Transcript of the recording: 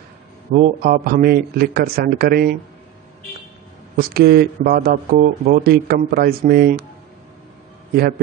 वो आप हमें लिखकर सेंड करें। उसके बाद आपको बहुत ही कम प्राइस में यह।